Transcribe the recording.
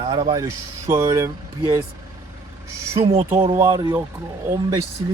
Arabayla şöyle PS, şu motor var, yok 15 silindir.